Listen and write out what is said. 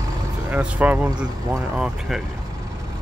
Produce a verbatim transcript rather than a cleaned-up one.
S five hundred Y R K.